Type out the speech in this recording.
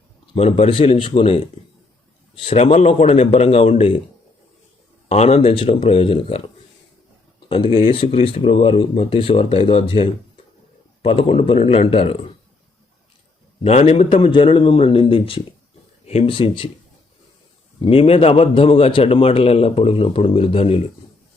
మనం పరిశీలించుకుని శ్రమల్లో కూడా నిబ్బరంగా ఉండి ఆనందించడం ప్రయోజనకరం. అందుకే యేసుక్రీస్తు ప్రభువారు మత్తయి సువార్త 5వ అధ్యాయం 11-12 అంటారు, నా నిమిత్తము జనులు మిమ్మల్ని నిందించి హింసించి మీ మీద అబద్ధముగా చెడ్డ మాటలెల్లా పలుకున్నప్పుడు మీరు ధన్యులు.